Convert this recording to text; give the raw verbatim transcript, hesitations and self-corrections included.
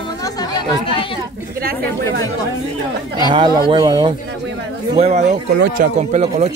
Gracias, hueva dos. Ajá, la hueva dos. Hueva dos colocha, con pelo colocha.